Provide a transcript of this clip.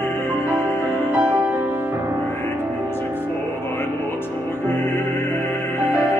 Make music for thy Lord to hear.